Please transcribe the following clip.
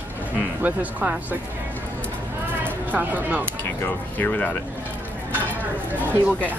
With his classic chocolate milk. Can't go here without it. He will get